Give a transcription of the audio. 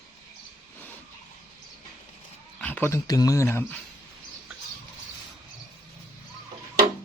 พอตึงๆมือนะครับ